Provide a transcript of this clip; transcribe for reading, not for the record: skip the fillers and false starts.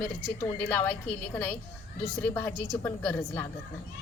मिरची तोंडी लावाय केली का नाही, दुसरी भाजीची पण गरज लागत नाही.